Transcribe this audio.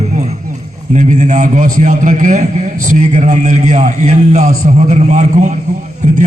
നബിദിന ഘോഷയാത്രക്ക് സ്വീകരണം നൽകിയ എല്ലാ സഹോദരന്മാർക്കും.